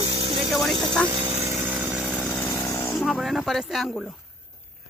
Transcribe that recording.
Miren qué bonita está. Vamos a ponernos para este ángulo.